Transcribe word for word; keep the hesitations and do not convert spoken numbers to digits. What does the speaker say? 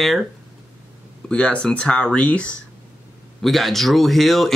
We got some Tyrese. We got Dru Hill.